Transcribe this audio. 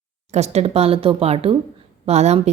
Custard పాలతో పాటు బాదాం.